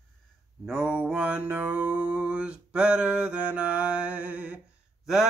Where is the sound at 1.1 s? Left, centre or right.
Right.